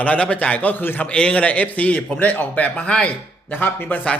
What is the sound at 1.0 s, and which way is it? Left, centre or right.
A man's voice, left.